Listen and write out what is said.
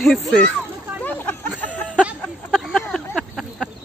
Ses.